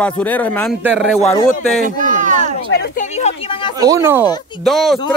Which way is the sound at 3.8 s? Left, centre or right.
Centre.